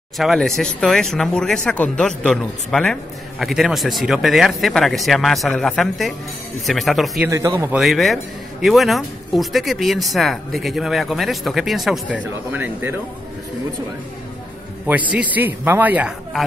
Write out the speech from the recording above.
Chavales, esto es una hamburguesa con dos donuts, ¿vale? Aquí tenemos el sirope de arce para que sea más adelgazante. Se me está torciendo y todo, como podéis ver. Y bueno, ¿usted qué piensa de que yo me vaya a comer esto? ¿Qué piensa usted? ¿Se lo va a comer entero? Es mucho, ¿eh? Pues sí, vamos allá.